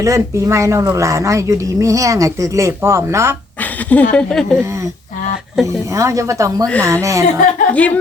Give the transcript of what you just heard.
ริญปีใหม่เนาะลูกหลานเนาะให้อยู่ดีมีแห้งให้ตึกเลขพร้อมเนาะ ครับ ครับ เอ้าจะบ่ต้องเบิ่งหน้าแม่เนาะ ยิ้ม